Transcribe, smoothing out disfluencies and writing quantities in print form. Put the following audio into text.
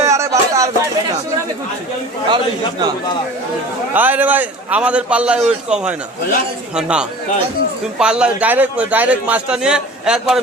আরে ভাই, আর ভিজিস না, আর ভিজিস না। আরে ভাই, আমাদের পাল্লায় ওয়েট কম হয় না। হ্যাঁ, না, তুমি পাল্লায় ডাইরেক্ট ডাইরেক্ট মাছটা নিয়ে একবার।